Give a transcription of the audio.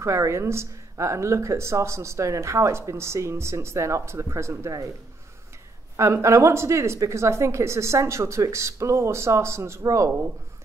Antiquarians and look at Sarsen stone and how it's been seen since then up to the present day. And I want to do this because I think it's essential to explore Sarsen's role